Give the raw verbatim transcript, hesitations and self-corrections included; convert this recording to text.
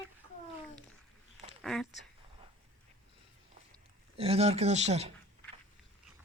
Evet. Evet arkadaşlar.